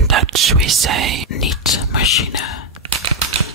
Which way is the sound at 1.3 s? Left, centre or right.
Left.